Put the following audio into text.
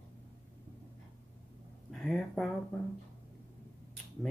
Hair fiber.